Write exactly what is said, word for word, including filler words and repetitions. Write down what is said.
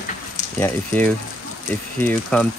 Yeah, if you if you come.